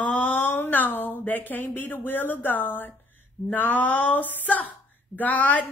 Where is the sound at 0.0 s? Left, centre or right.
Left.